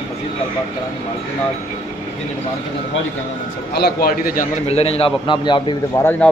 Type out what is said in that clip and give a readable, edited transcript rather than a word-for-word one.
مزید گل بات کراں گے مالک دے نال، جیہدی ڈیمانڈ کردے۔ دکھاؤ جی کیمرہ مین صاحب۔ اعلیٰ کوالٹی دے جانور ملدے نیں جناب اپنا پنجاب ٹی وی تے۔ وارا جناب۔